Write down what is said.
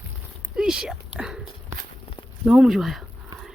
으쌰. 너무 좋아요.